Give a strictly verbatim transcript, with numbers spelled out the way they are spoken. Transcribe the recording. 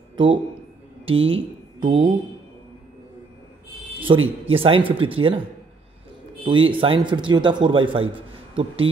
तो T to, sorry ये sign fifty three है ना, तो ये sign fifty three होता है four by five, तो टी।